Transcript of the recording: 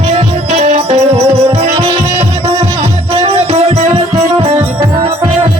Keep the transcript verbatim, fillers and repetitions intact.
কাপড়।